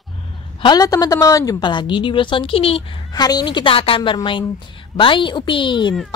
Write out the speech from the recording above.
Halo teman-teman, jumpa lagi di Wilson Kini. Hari ini kita akan bermain Bayi Upin.